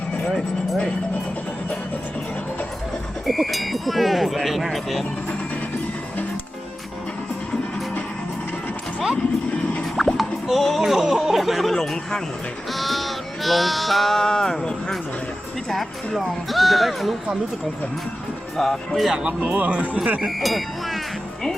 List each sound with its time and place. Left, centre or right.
3.2 s speech: centre
9.1 s music: left
9.8 s music: centre
10.4 s speech: centre
11.7 s speech: centre
12.7 s a sound: centre
14.3 s speech: centre
15.7 s speech: centre
18.5 s speech: centre
19.1 s speech: right
19.5 s speech: right
20.2 s speech: centre